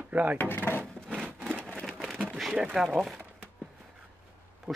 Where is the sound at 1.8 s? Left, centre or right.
Centre.